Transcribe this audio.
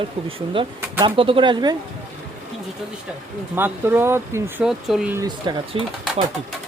খুবই সুন্দর। দাম কত করে আসবে? 340 টাকা। মাত্র 340 টাকা, 340।